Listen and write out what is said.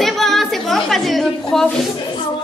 C'est bon, pas de... Le prof.